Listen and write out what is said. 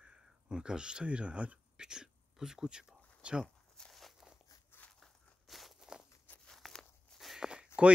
On kaže, šta vi radite? Ajde, pič, puzi kući pa, ćao. Koji